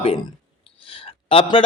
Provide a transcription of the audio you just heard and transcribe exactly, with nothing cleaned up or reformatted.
আপনারা।